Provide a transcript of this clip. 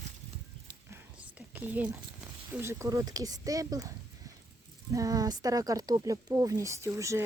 Ось такий він, дуже короткий стебл. Стара картопля повністю вже.